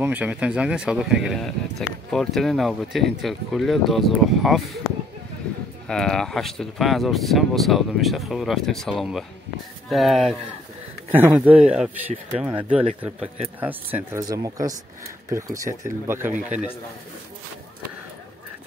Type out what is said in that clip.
Меша, метавонед занг занед, савдо кунед, гиред. Так, Портери навбати Интеркулер 2007, 85 000 сом бо савдо мешавад. Хуб, рафтем салон ба. Так, намудои обшивка, мана ду электропакет ҳаст, центр замок аст, переключатель, боковинка нест.